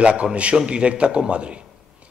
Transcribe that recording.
La conexión directa con Madrid.